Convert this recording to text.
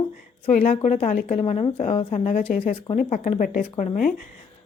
So ఇలా కూడా తాలికలు మనం సన్నగా చేసేసుకొని పక్కన పెట్టేసుకోవడమే.